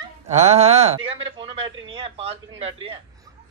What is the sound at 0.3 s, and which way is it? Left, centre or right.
A man's voice, right.